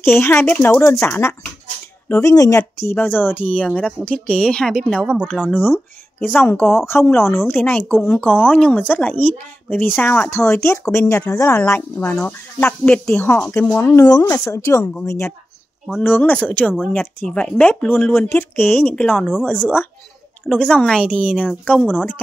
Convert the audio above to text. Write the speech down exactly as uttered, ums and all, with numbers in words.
Kế hai bếp nấu đơn giản ạ. Đối với người Nhật thì bao giờ thì người ta cũng thiết kế hai bếp nấu và một lò nướng. Cái dòng có không lò nướng thế này cũng có nhưng mà rất là ít. Bởi vì sao ạ? Thời tiết của bên Nhật nó rất là lạnh và nó đặc biệt thì họ cái món nướng là sở trường của người Nhật. Món nướng là sở trường của Nhật, thì vậy bếp luôn luôn thiết kế những cái lò nướng ở giữa. Đối cái dòng này thì công của nó thì